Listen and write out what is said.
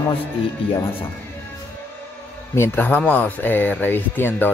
Y avanzamos. Mientras vamos revistiendo